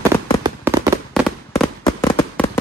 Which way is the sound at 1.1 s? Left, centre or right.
Centre.